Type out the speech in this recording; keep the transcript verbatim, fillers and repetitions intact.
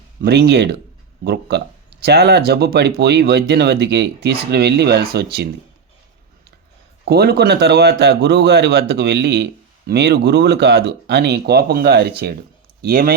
మృంగేడు గ్రుక్క. చాలా జబ్బు పడిపోయి వైద్యుని వద్దకి తీసుకుని వెళ్ళి వెలసి వచ్చింది. కోలుకున్న తరువాత గురువుగారి వద్దకు వెళ్ళి, మీరు గురువులు కాదు అని కోపంగా అరిచాడు. ఏమై